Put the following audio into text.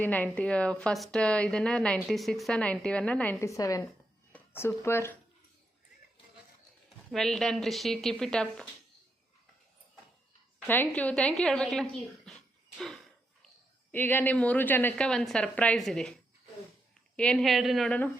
90 first ಇದನ್ನು 96, 91, 97. Super, well done Rishi, keep it up. Thank you, thank you ಹೇಳ್ಬೇಕಲ್ಲ. ಈಗ ನಿಮ್ಮ ಮೂರು ಜನಕ್ಕೆ ಒಂದು ಸರ್ಪ್ರೈಸ್ ಇದೆ. ಏನು ಹೇಳ್ರಿ ನೋಡೋಣ.